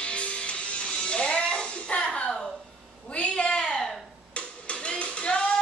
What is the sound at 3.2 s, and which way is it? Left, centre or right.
Cat, left.